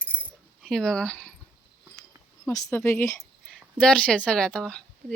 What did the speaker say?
हे बघा, मस्तपैकी जरशा आहेत सगळ्या तवा.